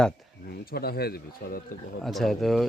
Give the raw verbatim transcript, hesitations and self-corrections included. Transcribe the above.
হুম, ছটা হয়ে যাবে, ছটা তো। আচ্ছা, তো।